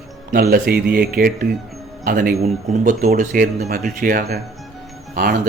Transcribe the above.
நல்ல செய்தியை கேட்டு அதனை உன் குடும்பத்தோடு சேர்ந்து மகிழ்ச்சியாக ஆனந்த.